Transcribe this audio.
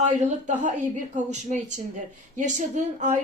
Ayrılık daha iyi bir kavuşma içindir. Yaşadığın ayrılık.